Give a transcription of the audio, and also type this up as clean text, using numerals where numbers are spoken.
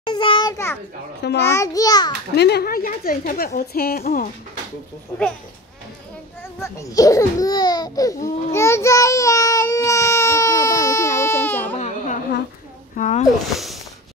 什么？没有，它压着你才不会乌青哦。那我帮你去拿卫生纸好不好？好好好。